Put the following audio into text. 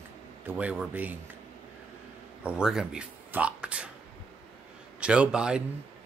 the way we're being, or we're going to be fucked. Joe Biden.